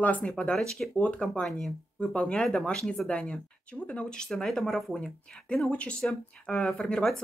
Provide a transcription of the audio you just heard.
Классные подарочки от компании, выполняя домашние задания. Чему ты научишься на этом марафоне? Ты научишься формировать